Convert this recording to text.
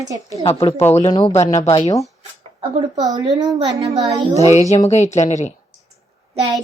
అప్పుడు పౌలును బర్నబాయు అప్పుడు పౌలును బర్నబాయు ధైర్యముగా ఇట్లనిరి.